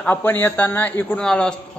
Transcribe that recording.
आपण येताना इकडून आलो.